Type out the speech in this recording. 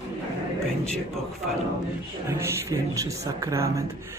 Będzie pochwalony Najświętszy Sakrament.